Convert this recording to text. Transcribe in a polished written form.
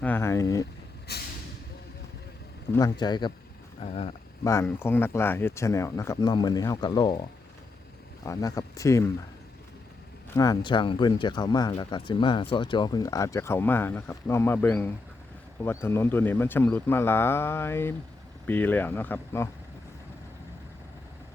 มาให้ กำลังใจกับ บ้านของนักล่าเฮ็ด Channel นะครับเนาะมื้อนี้เฮาก็รอ นะครับทีม งานช่างเพิ่นจะเข้ามาแล้วก็สิมาสจเพิ่นอาจจะเข้ามานะครับเนาะมาเบิ่ง เพราะว่าถนนตัวนี้มันชำรุดมาหลายปีแล้วนะครับเนาะ